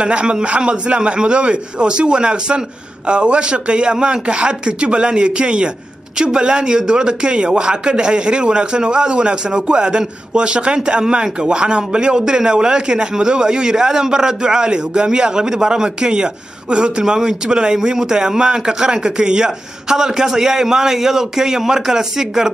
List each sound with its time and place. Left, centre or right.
0.0 s a man's voice: right
17.0 s speech: centre